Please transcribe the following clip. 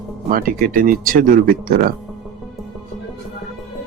মাটি কেটে নিচ্ছে দুর্বৃত্তরা।